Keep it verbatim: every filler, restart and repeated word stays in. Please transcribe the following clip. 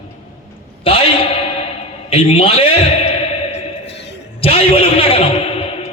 তাই এই মালের যাই বলুক না কেন।